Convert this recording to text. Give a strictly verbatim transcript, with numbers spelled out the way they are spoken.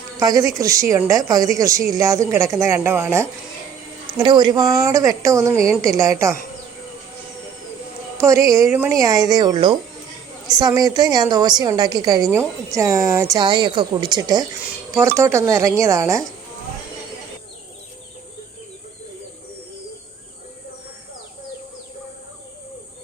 പകുതി കൃഷിയുണ്ട്, പകുതി കൃഷി ഇല്ലാതും കിടക്കുന്ന കണ്ടമാണ്. എന്നിട്ട് ഒരുപാട് വെട്ടമൊന്നും വീണിട്ടില്ല കേട്ടോ. ഇപ്പോൾ ഒരു ഏഴുമണിയായതേ ഉള്ളൂ. സമയത്ത് ഞാൻ ദോശ ഉണ്ടാക്കി കഴിഞ്ഞു. ചായയൊക്കെ കുടിച്ചിട്ട് പുറത്തോട്ടൊന്ന് ഇറങ്ങിയതാണ്.